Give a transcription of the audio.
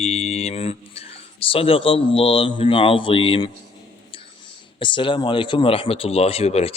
Sadakallahul azim. Esselamu Aleyküm ve Rahmetullahi ve Berekatuhu.